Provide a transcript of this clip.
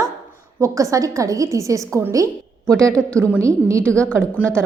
ఒక్కసారి కడిగి తీసేసుకోండి. పొటాటో తురుముని నీటుగా కడుక్కున్న తర్వాత.